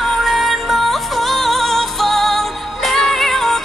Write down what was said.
Lên bao phũ phàng để yêu.